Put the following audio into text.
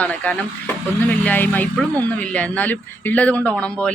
കാരണം ഒന്നുമില്ലായ്മ, ഇപ്പോഴും ഒന്നുമില്ല, എന്നാലും ഉള്ളത് കൊണ്ട് ഓണം പോലെ.